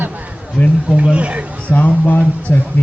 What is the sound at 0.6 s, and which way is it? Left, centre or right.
Speech, left.